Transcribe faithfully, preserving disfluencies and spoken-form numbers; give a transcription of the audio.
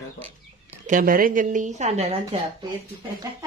Gambare nyeni sandalan japit.